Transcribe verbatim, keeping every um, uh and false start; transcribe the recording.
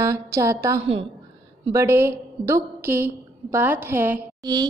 चाहता हूँ। बड़े दुख की बात है कि।